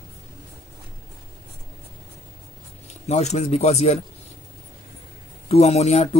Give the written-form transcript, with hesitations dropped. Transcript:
Now students, because here 2 ammonia, 2